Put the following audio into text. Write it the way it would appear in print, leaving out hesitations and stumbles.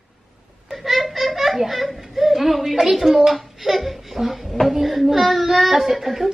Yeah. I need some more. What do you need more? That's it, thank you.